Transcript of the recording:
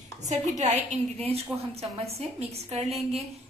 सभी dry ingredients को हम चम्मच से मिक्स कर लेंगे।